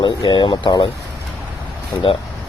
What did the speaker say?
ഏഴാമത്തെ ആള് എന്റെ.